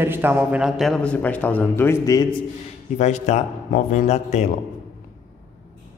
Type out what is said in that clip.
Está movendo a tela, você vai estar usando dois dedos e vai estar movendo a tela, ó.